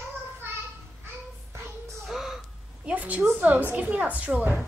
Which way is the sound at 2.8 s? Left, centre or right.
Right.